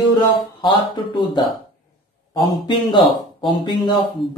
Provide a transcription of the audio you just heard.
Of heart to the pumping of.